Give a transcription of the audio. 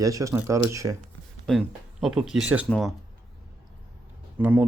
Я, чесно кажучи, блин, ну тут, естественно, на.